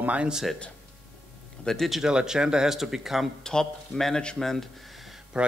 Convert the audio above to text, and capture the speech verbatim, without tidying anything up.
Mindset. The digital agenda has to become top management.